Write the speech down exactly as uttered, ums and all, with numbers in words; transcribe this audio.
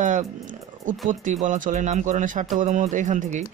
উৎপত্তি বলা চলে, নামকরণের সার্থকতা মূলত এখান থেকেই।